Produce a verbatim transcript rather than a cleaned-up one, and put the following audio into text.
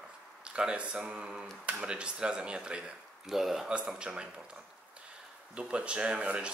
Care să-mi înregistrează mie trei D. Da, da. Asta e cel mai important. După ce mi-au